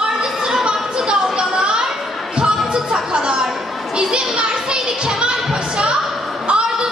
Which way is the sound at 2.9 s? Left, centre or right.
Right.